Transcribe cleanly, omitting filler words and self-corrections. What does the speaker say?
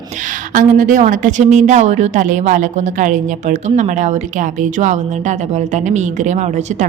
അങ്ങനെ ഉണക്കച്ചെമ്മീന്റെ ആ ഒരു തലയും വാലൊക്കെ ഒന്ന് കഴിഞ്ഞപ്പോഴേക്കും നമ്മുടെ ആ ഒരു ക്യാബേജും ആവുന്നുണ്ട്. അതേപോലെ തന്നെ മീൻകറിയും അവിടെ വെച്ച്.